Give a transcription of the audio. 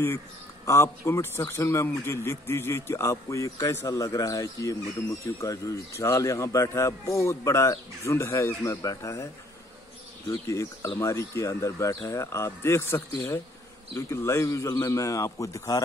आप comment section में मुझे लिख दीजिए कि आपको ये कैसा लग रहा है कि ये मधुमक्खियों का जो जाल यहाँ बैठा है, बहुत बड़ा झुंड है इसमें बैठा है, जो कि एक अलमारी के अंदर बैठा है। आप देख सकते हैं, जो कि लाइव विजुअल में मैं आपको दिखा रहा।